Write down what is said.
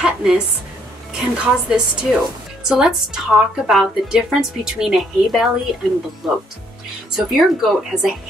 Tetanus can cause this too. So let's talk about the difference between a hay belly and bloat. So if your goat has a